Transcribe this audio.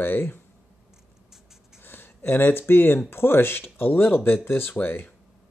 And it's being pushed a little bit this way.